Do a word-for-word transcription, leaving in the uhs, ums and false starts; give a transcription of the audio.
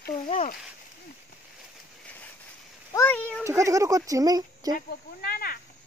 Ôi. 这个这个这个姐妹，姐。